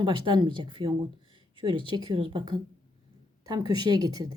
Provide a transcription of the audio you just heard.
Başlanmayacak fiyongun. Şöyle çekiyoruz bakın. Tam köşeye getirdim.